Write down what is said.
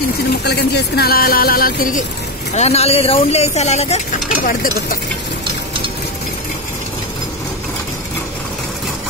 చిన్న చిన్న ముక్కలు కింద చేసుకుని అలా అలా అలా అలా తిరిగి అలా 4-5 రౌండ్లు వేసి అలా అలాగా అక్కడ పడుతుంది గుట్ట.